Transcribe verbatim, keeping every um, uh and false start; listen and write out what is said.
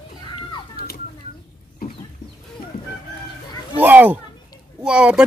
Wow, wow, apa?